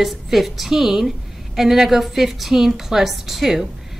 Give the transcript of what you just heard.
Is 15, and then I go 15 plus 2.